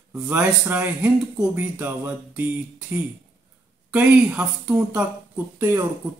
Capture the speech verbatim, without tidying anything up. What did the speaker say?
Viceroy Hind को भी दावत दी थी। कई हफ्तों तक कुत्ते और कुत्ते।